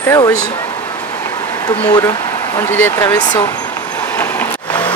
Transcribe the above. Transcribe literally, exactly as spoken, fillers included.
Até hoje, do muro onde ele atravessou.